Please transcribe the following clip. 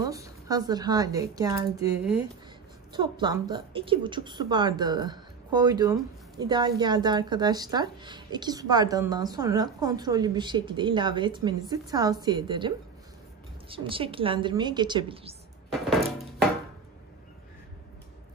Hazır hale geldi. Toplamda 2,5 su bardağı koydum. İdeal geldi arkadaşlar. 2 su bardağından sonra kontrollü bir şekilde ilave etmenizi tavsiye ederim. Şimdi şekillendirmeye geçebiliriz.